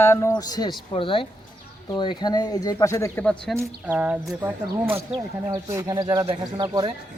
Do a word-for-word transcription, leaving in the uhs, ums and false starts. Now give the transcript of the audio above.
শেষ পর্যায়ে। তো এখানে এই যে পাশে দেখতে পাচ্ছেন যে কয়েকটা রুম আছে, এখানে হয়তো এখানে যারা দেখাশোনা করে।